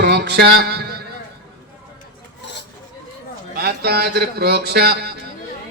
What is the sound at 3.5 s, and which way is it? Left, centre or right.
Speech, right.